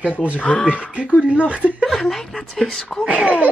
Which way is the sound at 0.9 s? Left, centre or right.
Right.